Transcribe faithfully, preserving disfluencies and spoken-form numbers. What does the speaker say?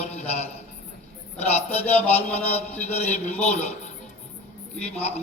जायला. तर आत्ताच्या बालमनाची जर हे बिंबवलं की.